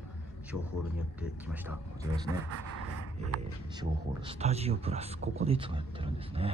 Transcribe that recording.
小ホールにやってきました。こちらですね。小ホールスタジオプラス。ここでいつもやってるんですね。